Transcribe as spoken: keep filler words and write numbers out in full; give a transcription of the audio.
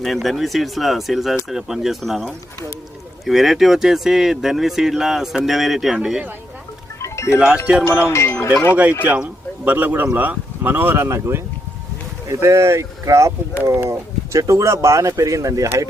నేను ధన్వి సీడ్స్లో సేల్స్ ఆఫీసర్గా పనిచేస్తున్నాను. ఈ వెరైటీ వచ్చేసి ధన్వి సీడ్ల సంధ్య వెరైటీ అండి. ఇది లాస్ట్ ఇయర్ మనం డెమోగా ఇచ్చాం బర్లగూడెంలో మనోహర్ అన్నకు. అయితే ఈ క్రాప్ ఆ, చెట్టు కూడా బాగానే పెరిగిందండి, హైట్.